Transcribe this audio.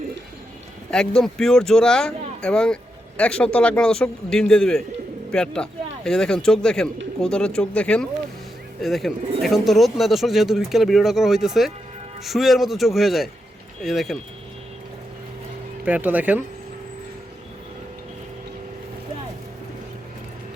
একদম পিওর জোড়া এবং এক সপ্তাহ লাগবে না দর্শক, ডিম দিয়ে দিবে পেয়ারটা। এই যে দেখেন চোখ দেখেন, কবুতরের চোখ দেখেন, এই দেখেন এখন তো রোদ নাই দর্শক, যেহেতু বিকেলে ভিডিওটা করা হইতেছে, শুয়ের মতো চোখ হয়ে যায়। এই যে দেখেন পেয়ারটা দেখেন।